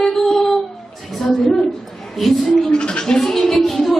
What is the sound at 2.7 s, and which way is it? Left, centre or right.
Speech, left.